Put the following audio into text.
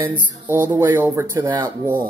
All the way over to that wall.